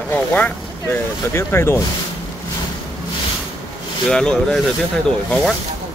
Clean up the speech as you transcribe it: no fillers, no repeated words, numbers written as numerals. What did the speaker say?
Khó quá, để thời tiết thay đổi. Từ Hà Nội vào đây thời tiết thay đổi khó quá.